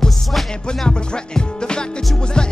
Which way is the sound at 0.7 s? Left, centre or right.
Left.